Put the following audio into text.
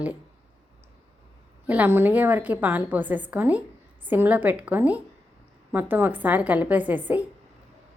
ఇలా మునిగే వరకు పాలు పోసేసుకొని సిమ్లో పెట్టుకొని మొత్తం ఒకసారి కలిపేసేసి.